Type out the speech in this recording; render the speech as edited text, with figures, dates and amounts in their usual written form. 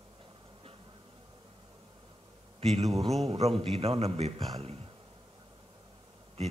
Diluru 2 dina nembe bali.